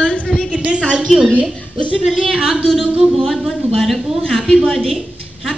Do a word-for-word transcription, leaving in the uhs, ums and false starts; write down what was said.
Girls पहले कितने साल की हो गई है, उससे पहले आप दोनों को बहुत बहुत मुबारक हो, हैप्पी बर्थडे।